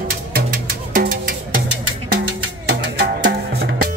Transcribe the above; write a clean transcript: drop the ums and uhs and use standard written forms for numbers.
(no speech)